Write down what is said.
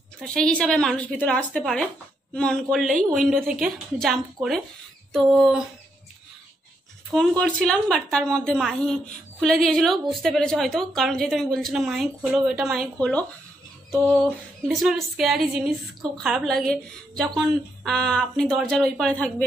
তো সেই হিসাবে মানুষ ভিতরে আসতে পারে মন করলেই উইন্ডো থেকে জাম্প করে। তো ফোন করছিলাম, বাট তার মধ্যে মাহি খুলে দিয়েছিল, বুঝতে পেরেছে হয়তো, কারণ যেহেতু আমি বলছিলাম মাহি খোলো, এটা মাহি খোলো। তো ভীষণভাবে স্কেয়ারি জিনিস, খুব খারাপ লাগে যখন আপনি দরজার ওই পারে থাকবেন।